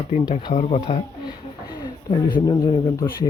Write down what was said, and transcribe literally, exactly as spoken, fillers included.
তিনটা খাওয়ার কথা। তাই জন্য কিন্তু সে।